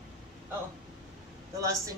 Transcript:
Oh, the last thing.